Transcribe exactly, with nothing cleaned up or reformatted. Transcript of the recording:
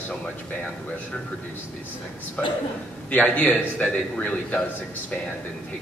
So much bandwidth to produce these things. But the idea is that it really does expand and take